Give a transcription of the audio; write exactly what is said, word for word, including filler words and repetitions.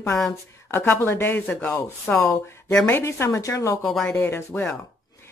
Coupons a couple of days ago, so there may be some at your local Rite Aid as well.